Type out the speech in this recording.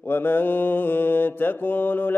ومن تكون.